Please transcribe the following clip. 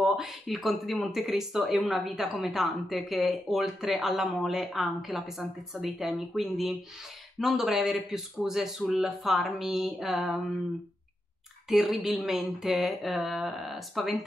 Il Conte di Montecristo e Una vita come tante, che oltre alla mole ha anche la pesantezza dei temi, quindi non dovrei avere più scuse sul farmi terribilmente spaventare.